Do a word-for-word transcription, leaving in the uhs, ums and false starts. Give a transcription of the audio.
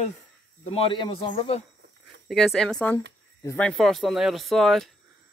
The mighty Amazon River. There goes the Amazon. There's rainforest on the other side.